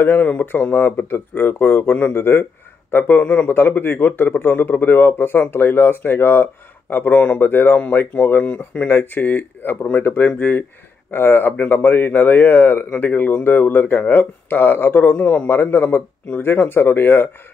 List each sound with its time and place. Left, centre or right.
0.0 s speech: left